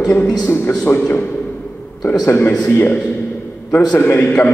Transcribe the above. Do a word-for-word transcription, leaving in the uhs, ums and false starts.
¿Quién dicen que soy yo? Tú eres el Mesías, tú eres el medicamento.